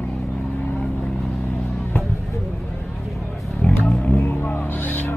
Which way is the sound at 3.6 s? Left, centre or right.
Left.